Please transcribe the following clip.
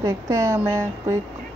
देखते हैं हमें कोई।